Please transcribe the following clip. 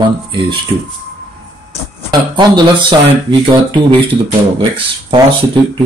1 is 2. Now on the left side we got 2 raised to the power of x, positive 2